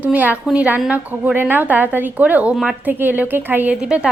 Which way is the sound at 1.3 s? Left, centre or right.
Right.